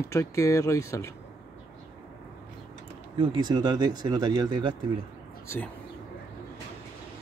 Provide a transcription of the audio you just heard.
Hay que revisarlo. Digo, aquí se notaría el desgaste, mira. Sí.